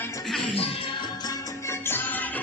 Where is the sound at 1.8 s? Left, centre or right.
Left.